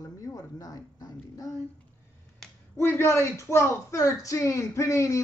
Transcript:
Lemieux out of 999. We've got a 12-13 Panini.